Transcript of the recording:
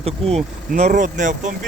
Таку народний автомобіль.